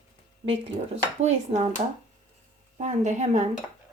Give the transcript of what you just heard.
Bekliyoruz. Bu esnada ben de hemen